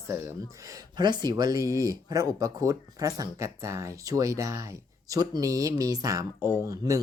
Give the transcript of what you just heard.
เสริม พระศิวลี พระอุปคุต พระสังกัจจายช่วยได้ ชุดนี้มี 3 องค์